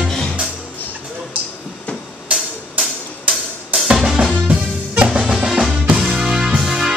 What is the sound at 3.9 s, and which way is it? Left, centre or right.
Music, centre.